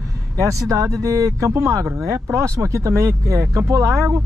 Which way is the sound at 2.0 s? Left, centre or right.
Right.